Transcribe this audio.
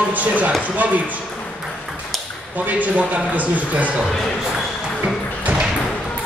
Sieczak, Szumowicz. Powiedzcie, bo on tam nie słyszy często.